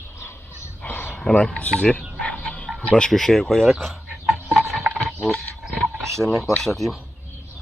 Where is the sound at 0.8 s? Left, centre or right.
Left.